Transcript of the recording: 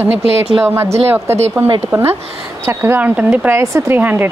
ప్లేట్లో మధ్యలో ఒక్క దీపం పెట్టుకున్న చక్కగా ఉంటుంది. ప్రైస్ 300.